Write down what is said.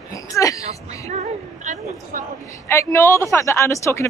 I don't want to talk about Ignore the fact that Anna's talking